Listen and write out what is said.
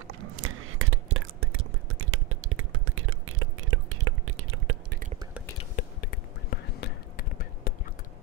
Gonna eat healthy, gonna be on the keto diet, gonna be on the keto, keto, keto, keto, keto diet, gonna be on the keto diet, gonna be.